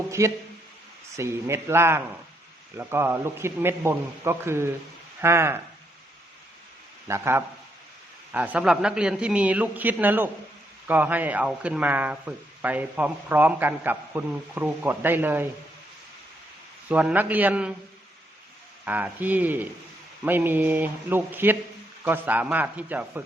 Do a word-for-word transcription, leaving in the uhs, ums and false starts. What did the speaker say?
คิด สี่เม็ดล่าง แล้วก็ลูกคิดเม็ดบนก็คือ ห้า นะครับ สำหรับนักเรียนที่มีลูกคิดนะลูกก็ให้เอาขึ้นมาฝึกไปพร้อมๆกันกับคุณครูกดได้เลย ส่วนนักเรียน ที่ ไม่มีลูกคิดก็สามารถที่จะฝึก